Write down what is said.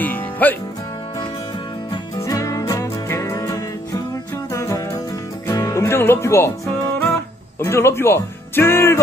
헤이. 즐겁게 춤을 추다가 음정을 높이고, 음정을 높이고.